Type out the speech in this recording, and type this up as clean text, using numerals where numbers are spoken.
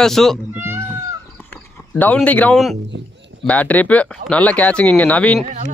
Down the ground bad trip, நல்ல catching இங்கே நவீன்.